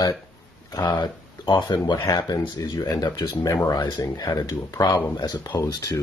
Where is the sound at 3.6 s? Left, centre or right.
Left.